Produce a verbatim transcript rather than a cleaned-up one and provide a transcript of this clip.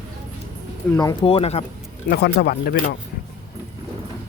หนองโพนะครับ นครสวรรค์เด้อพี่น้อง